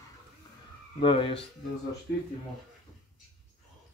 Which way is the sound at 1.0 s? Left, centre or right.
Left.